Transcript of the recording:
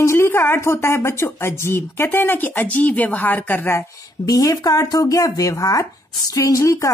Strangely का अर्थ होता है बच्चों अजीब, कहते हैं ना कि अजीब व्यवहार कर रहा है। बिहेव का अर्थ हो गया व्यवहार, स्ट्रेंजली का